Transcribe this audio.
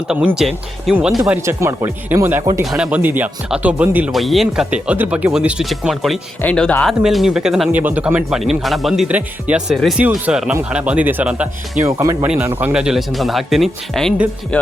ಅಂತ ಮುಂಚೆ ನೀವು ಒಂದು ಬಾರಿ ಚೆಕ್ ಮಾಡ್ಕೊಳ್ಳಿ, ನಿಮ್ಮ ಒಂದು ಅಕೌಂಟಿಗೆ ಹಣ ಬಂದಿದೆಯಾ ಅಥವಾ ಬಂದಿಲ್ವಾ, ಏನು ಕತೆ, ಅದ್ರ ಬಗ್ಗೆ ಒಂದಿಷ್ಟು ಚೆಕ್ ಮಾಡ್ಕೊಳ್ಳಿ. ಆ್ಯಂಡ್ ಅದಾದಮೇಲೆ ನೀವು ಬೇಕಾದ್ರೆ ನನಗೆ ಬಂದು ಕಮೆಂಟ್ ಮಾಡಿ, ನಿಮ್ಗೆ ಹಣ ಬಂದಿದ್ರೆ "S, receive sir, ನಮ್ಗೆ ಹಣ ಬಂದಿದೆ ಸರ್" ಅಂತ ನೀವು ಕಮೆಂಟ್ ಮಾಡಿ. ನಾನು ಕಂಗ್ರ್ಯಾಚುಲೇಷನ್ಸ್ ಅಂತ ಹಾಕ್ತೀನಿ. ಆ್ಯಂಡ್